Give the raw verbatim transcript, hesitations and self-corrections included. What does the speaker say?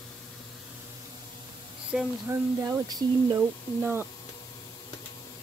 Samsung Galaxy Note nine.